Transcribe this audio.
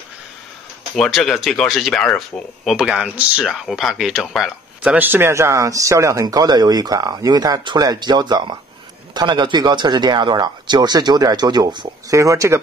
我这个最高是120伏，我不敢试啊，我怕给整坏了。咱们市面上销量很高的有一款啊，因为它出来比较早嘛，它那个最高测试电压多少？99.99伏。所以说这个。